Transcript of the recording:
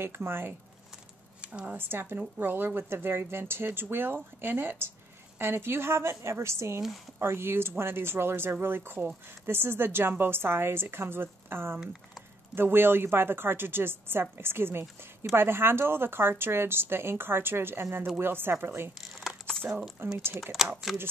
Take my Stampin' Roller with the Very Vintage wheel in it. And if you haven't ever seen or used one of these rollers, they're really cool. This is the jumbo size. It comes with the wheel. You buy the cartridges, excuse me. You buy the handle, the cartridge, the ink cartridge, and then the wheel separately. So let me take it out for you just.